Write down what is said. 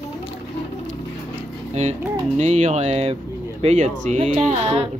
Neb yog peb yawm txiv.